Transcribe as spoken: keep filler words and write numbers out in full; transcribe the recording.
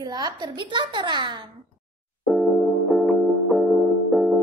Gelap terbitlah terang.